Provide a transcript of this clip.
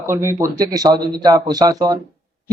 কর্মী প্রত্যেকের সহযোগিতা, প্রশাসন।